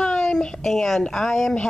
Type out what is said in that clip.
Time, and I am